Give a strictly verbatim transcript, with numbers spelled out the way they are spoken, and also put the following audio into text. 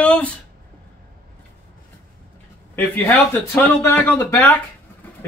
If you have the tunnel bag on the back,